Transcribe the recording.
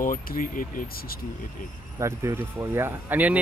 Or 388 6288. That's beautiful, yeah. And your name?